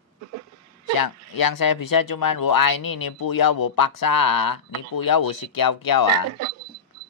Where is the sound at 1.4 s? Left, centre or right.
Left.